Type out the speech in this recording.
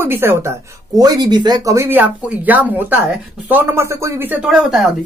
विषय होता है, कोई भी विषय कभी भी आपको एग्जाम होता है तो 100 नंबर से कोई भी विषय थोड़े होता है।